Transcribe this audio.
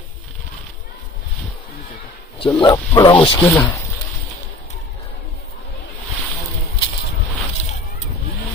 चलना बड़ा मुश्किल है।